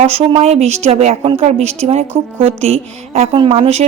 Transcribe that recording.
অসময়ে বৃষ্টি হবে। এখনকার বৃষ্টি মানে খুব ক্ষতি। এখন মানুষের।